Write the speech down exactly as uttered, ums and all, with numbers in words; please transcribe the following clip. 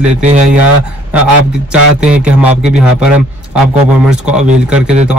लेते हैं या आप चाहते हैं कि हम आपके भी यहाँ पर आपको अपॉइंटमेंट्स को अवेल करके दे, तो।